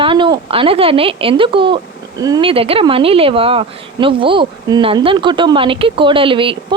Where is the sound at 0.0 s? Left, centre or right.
Right.